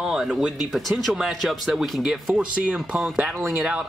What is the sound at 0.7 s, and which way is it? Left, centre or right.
Speech, centre.